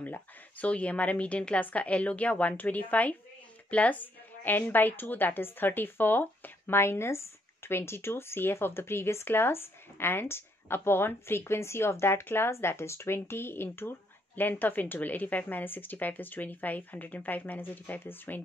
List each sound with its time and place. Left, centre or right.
0.0 s a woman's voice: left